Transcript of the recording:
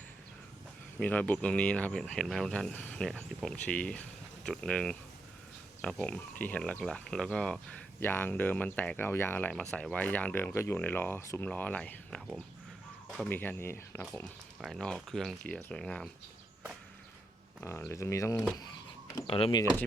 มีรอยบุบตรงนี้นะครับเห็นไหมทุกท่านเนี่ยที่ผมชี้จุดหนึ่ง นะครับผมที่เห็นหลักๆ แล้วก็ยางเดิมมันแตกก็เอายางอะไหล่มาใส่ไว้ยางเดิมก็อยู่ในล้อซุ้มล้ออะไหล่นะครับผม ก็มีแค่นี้นะครับผมภายนอกเครื่องเกียร์สวยงาม หรือจะมีต้อง แล้วมีอย่างที่